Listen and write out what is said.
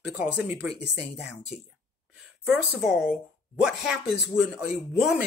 Because let me break this thing down to you. First of all, what happens when a woman